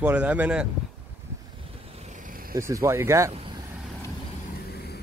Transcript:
One of them, innit? This is what you get.